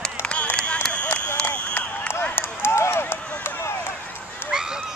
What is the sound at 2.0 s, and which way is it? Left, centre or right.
Run, left.